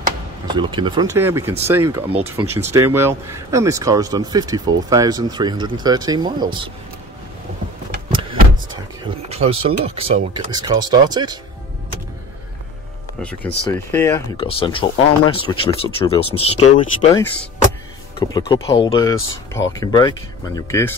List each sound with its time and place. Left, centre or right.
0.5 s speech: centre
8.1 s vehicle: centre
9.3 s speech: centre
13.2 s speech: centre
18.3 s speech: centre